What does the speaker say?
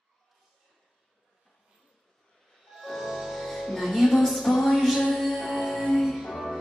Na niebo spojrzyj.